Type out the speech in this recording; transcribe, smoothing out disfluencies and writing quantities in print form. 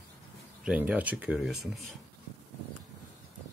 Rengi açık görüyorsunuz.